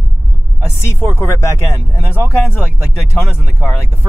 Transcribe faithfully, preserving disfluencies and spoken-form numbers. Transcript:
A C four Corvette back end, and there's all kinds of like, like Daytonas in the car. Like the first